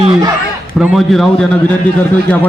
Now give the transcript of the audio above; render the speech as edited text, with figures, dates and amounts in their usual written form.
प्रमोदजी राऊत यांना विनंती करतोय की आपण.